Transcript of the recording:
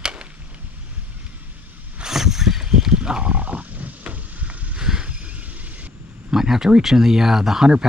Might have to reach in the 100-pound.